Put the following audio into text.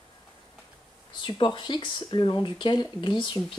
Support fixe le long duquel glisse une pièce.